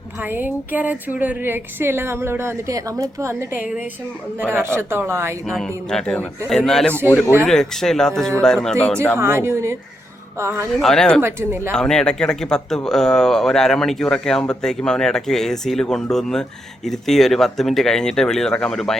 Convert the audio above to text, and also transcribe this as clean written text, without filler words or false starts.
ഭയങ്കര ചൂട്, ഒരു രക്ഷയില്ല. നമ്മളിവിടെ വന്നിട്ട്, നമ്മളിപ്പോ വന്നിട്ട് ഏകദേശം 1.5 വർഷത്തോളമായി നാട്ടിൽ നിന്ന് പോയിട്ട്. എന്നാലും ഒരു രക്ഷയില്ലാത്ത ചൂടായിരുന്നു കേട്ടോ. പ്രത്യേകിച്ച് ഹാനുവിന് ഒട്ടും പറ്റുന്നില്ല. അവനെ ഇടയ്ക്കിടയ്ക്ക് ഒരു അരമണിക്കൂറൊക്കെ ആകുമ്പോഴത്തേക്കും അവനെ ഇടയ്ക്ക് AC-യിൽ കൊണ്ടുവന്ന് ഇരുത്തി ഒരു 10 മിനിറ്റ് കഴിഞ്ഞിട്ട് വെളിയിലിറക്കാൻ പറ്റും.